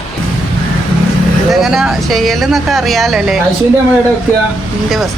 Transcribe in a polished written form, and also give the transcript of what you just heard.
ഇതെങ്ങനെ ചെയ്യലെന്നൊക്കെ അറിയാലോ അല്ലേ? ഐശുവിന്റെ നമ്മളെവിടെ വെക്കുക? എന്റെ.